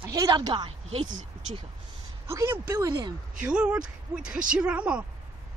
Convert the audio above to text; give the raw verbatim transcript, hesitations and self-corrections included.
I hate that guy. He hates Uchiha. How can you be with him? You were with, with Hashirama.